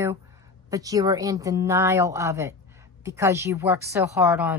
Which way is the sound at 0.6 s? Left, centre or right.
Centre.